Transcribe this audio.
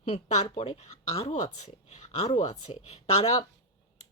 তারপরে আরও আছে, আরও আছে। তারা।